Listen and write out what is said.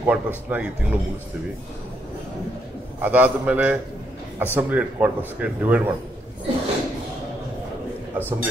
ಕ್ವಾರ್ಟರ್ಸ್ನ ಈ ತಿಂಗಳು ಮುಗಿಸ್ತೀವಿ. ಅದಾದ ಮೇಲೆ ಅಸೆಂಬ್ಲಿ ಹೆಡ್ ಕ್ವಾರ್ಟರ್ಸ್ಗೆ ಡಿವೈಡ್ ಮಾಡ್ತೀವಿ. ಅಸೆಂಬ್ಲಿ.